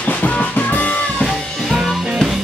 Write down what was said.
(no speech)